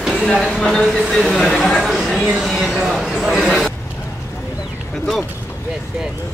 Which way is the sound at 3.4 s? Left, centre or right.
Centre.